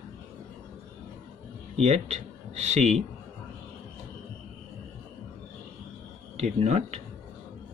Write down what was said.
Yet she did not.